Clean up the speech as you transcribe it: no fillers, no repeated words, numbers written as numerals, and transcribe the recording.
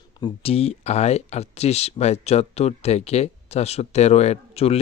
DI 38/74 থেকে 413 এর 40।